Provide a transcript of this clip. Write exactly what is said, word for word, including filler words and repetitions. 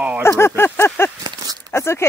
I broke it. That's okay.